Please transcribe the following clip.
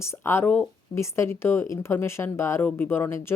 আরও বিস্তারিত ইনফরমেশান বা আরও বিবরণের জন্য।